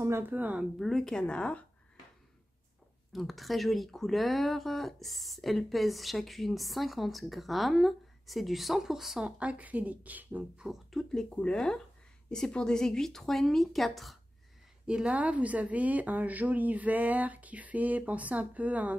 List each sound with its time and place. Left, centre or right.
0.3 s a woman's voice: right
0.7 s speech: centre
3.1 s speech: centre; by 10.4 s right
10.9 s speech: centre
14.9 s a woman's voice: centre